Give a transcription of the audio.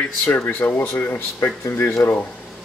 Great service. I wasn't expecting this at all.